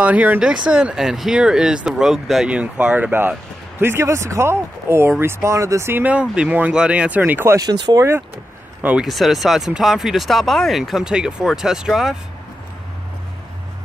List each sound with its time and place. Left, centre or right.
0.0 s speech: centre
2.4 s speech: centre; by 6.0 s right
6.0 s speech: centre
7.5 s speech: right
9.0 s speech: centre